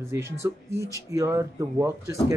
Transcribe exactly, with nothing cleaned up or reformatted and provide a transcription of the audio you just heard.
So each year the work just gets